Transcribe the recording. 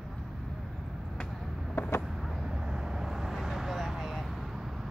We don't go that high yet.